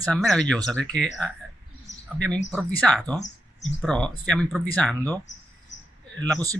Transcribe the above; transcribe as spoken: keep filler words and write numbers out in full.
Meravigliosa perché abbiamo improvvisato, impro, stiamo improvvisando la possibilità.